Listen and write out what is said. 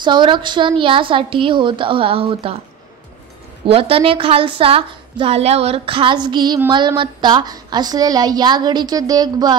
संरक्षण यासाठी होत होता. वतने खालसा झाल्यावर खाजगी मालमत्ता असलेल्या या गडीचे देखभाल.